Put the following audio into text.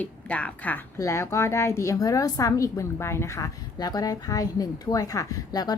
10 ดาบค่ะ แล้วก็ได้ The Emperor ซ้ำอีกหนึ่งใบนะคะ แล้วก็ได้ไพ่1ถ้วยค่ะ แล้วก็